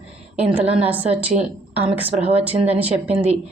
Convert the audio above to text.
ఇంతలో నర్సు వచ్చి ఆమెకు స్పృహ వచ్చిందని చెప్పింది.